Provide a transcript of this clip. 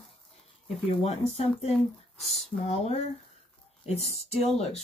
If you're wanting something smaller, it still looks